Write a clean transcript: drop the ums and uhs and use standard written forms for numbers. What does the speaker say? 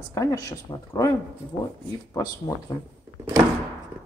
Сканер. Сейчас мы откроем его и посмотрим.